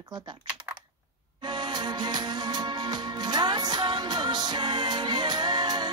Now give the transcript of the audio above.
Перекладач. Wracam do siebie.